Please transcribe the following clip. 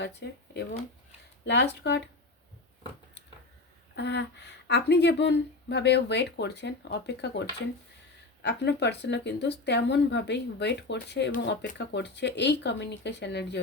আছে। এবং last card, আপনি যেমনভাবে ওয়েট করছেন, অপেক্ষা করছেন, আপনার পার্সনও কিন্তু তেমনভাবেই ওয়েট করছে এবং অপেক্ষা করছে এই কমিউনিকেশনের জন্য।